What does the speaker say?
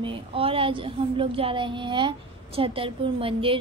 में। और आज हम लोग जा रहे हैं छतरपुर मंदिर।